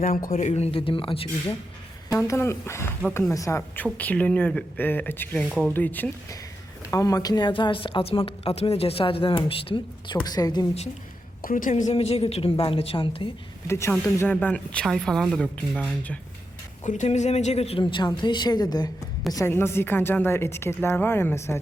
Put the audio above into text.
Neden Kore ürünü dediğimi açıklayacağım. Çantanın bakın mesela çok kirleniyor açık renk olduğu için. Ama makineye atmaya da cesaret edememiştim. Çok sevdiğim için. Kuru temizlemeciye götürdüm ben de çantayı. Bir de çantanın üzerine ben çay falan da döktüm daha önce. Kuru temizlemeciye götürdüm çantayı. Şey dedi. Mesela nasıl yıkanacağına dair etiketler var ya mesela.